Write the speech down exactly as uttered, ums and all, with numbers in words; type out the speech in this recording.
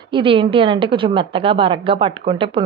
ఇది ఏంటి అని అంటే కొంచెం మెత్తగా బరగ్గా పట్టుకుంటే.